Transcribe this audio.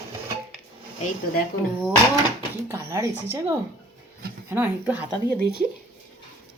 এই তো দেখো না। ও কি কালার এসেছে গো! হ্যাঁ, একটু হাতা দিয়ে দেখি।